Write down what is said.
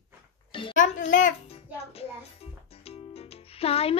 Jump left. Jump left. Simon.